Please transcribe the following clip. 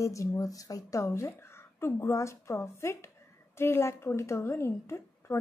Inwards 5,000 to gross profit 3,20,000 into